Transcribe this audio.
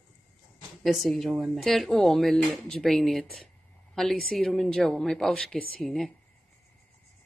Isiru hemmhekk. Terquhom il-ġbejniet ħalli jsiru minn ġewwa, ma jibqgħux kisħin hekk.